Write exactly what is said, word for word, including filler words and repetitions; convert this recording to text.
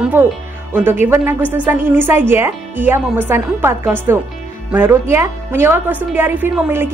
Untuk event Agustusan ini saja, ia memesan empat kostum. Menurutnya, menyewa kostum di Arifin memiliki